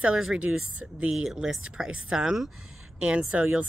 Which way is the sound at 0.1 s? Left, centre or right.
Centre.